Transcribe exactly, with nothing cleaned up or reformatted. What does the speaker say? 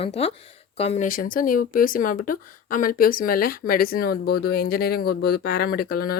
ಅಂತಹ ಕಾಂಬಿನೇಷನ್ಸು. ನೀವು P U C ಮಾಡಿಬಿಟ್ಟು ಆಮೇಲೆ P U C ಮೇಲೆ ಮೆಡಿಸಿನ್ ಓದ್ಬೋದು, ಇಂಜಿನಿಯರಿಂಗ್ ಓದ್ಬೋದು, ಪ್ಯಾರಾಮೆಡಿಕಲ್.